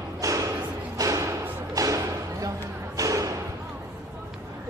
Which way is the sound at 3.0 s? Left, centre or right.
Right.